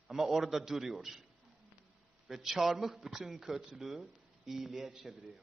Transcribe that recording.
Ama orada duruyor. Ve çarmıh bütün kötülüğü iyiliğe çeviriyor.